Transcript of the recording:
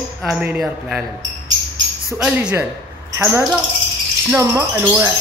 امين يا رب العالمين. السؤال اللي جاني حمادة، شنو هما أنواع؟